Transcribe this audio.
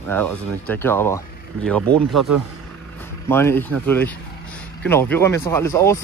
Ja, also nicht Decke, aber mit ihrer Bodenplatte meine ich natürlich. Genau, wir räumen jetzt noch alles aus.